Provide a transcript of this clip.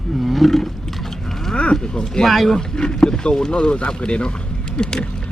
คือของแท้ วายอยู่ จนตูนเนาะ โทรศัพท์ก็ได้เนาะ